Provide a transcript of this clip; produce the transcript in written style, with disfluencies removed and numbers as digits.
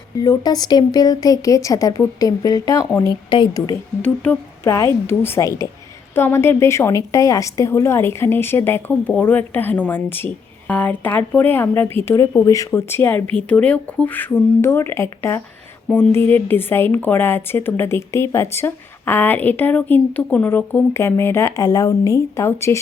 Lotus temple থেকে ছাতারপুর টেম্পলটা অনেকটাই দূরে, দুটো প্রায় দু সাইডে। তো আমাদের বেশ অনেকটাই আসতে হলো। আর এখানে এসে দেখো বড় একটা হনুমানজি। আর তারপরে আমরা ভিতরে প্রবেশ করছি, আর ভিতরেও খুব সুন্দর একটা মন্দিরের ডিজাইন করা আছে, তোমরা দেখতেই পাচ্ছ। আর এটারও কিন্তু কোনো রকম ক্যামেরা অ্যালাউ নেই, তাও চেষ্টা।